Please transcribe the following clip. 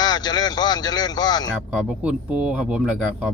เจริญพร เจริญพร ครับ ขอบพระคุณปู่ครับผม แล้วก็ขอบ